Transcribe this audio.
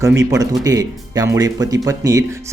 कमी पडत होते. त्यामुळे पती पत्नीत.